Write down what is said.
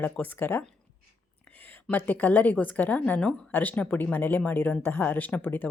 ಮಾಡೋಕ್ಕೋಸ್ಕರ. ಮತ್ತು ಕಲ್ಲರಿಗೋಸ್ಕರ ನಾನು ಅರಶಿನ ಪುಡಿ, ಮನೇಲೇ ಮಾಡಿರೋಂತಹ ಅರಶಿನ ಪುಡಿ.